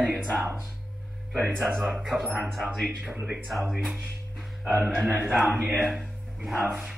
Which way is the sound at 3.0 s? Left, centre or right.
Right.